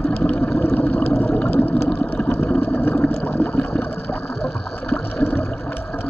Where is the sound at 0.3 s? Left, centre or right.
Left.